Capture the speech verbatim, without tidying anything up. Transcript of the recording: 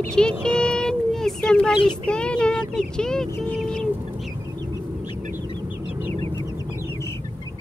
Chicken! Somebody stand up a chicken.